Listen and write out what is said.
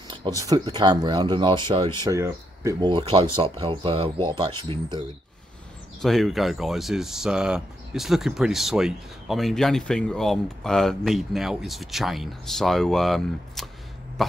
I'll just flip the camera around and I'll show you a bit more of a close-up of what I've actually been doing. So here we go, guys. It's looking pretty sweet. I mean, the only thing I'm need now is the chain. So